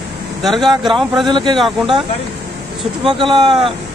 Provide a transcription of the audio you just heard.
దర్గా గ్రామ ప్రజలకే కాకుండా చుట్టుపక్కల